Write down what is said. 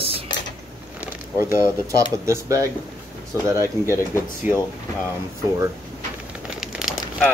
Or the top of this bag, so that I can get a good seal for.